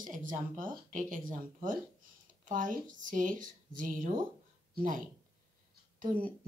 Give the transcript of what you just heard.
Example, take example 5609. So